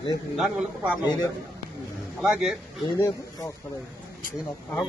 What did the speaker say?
దానివల్ల ప్రాబ్లం ఉంది. అలాగే.